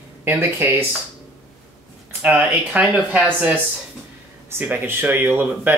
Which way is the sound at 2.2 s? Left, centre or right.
Centre.